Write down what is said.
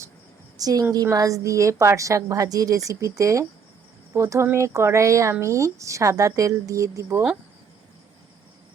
চিংড়ি মাছ দিয়ে পাট শাক ভাজি রেসিপিতে। প্রথমে কড়াইয়ে আমি সাদা তেল দিয়ে দিব।